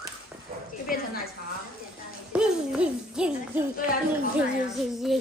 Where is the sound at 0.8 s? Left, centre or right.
Left.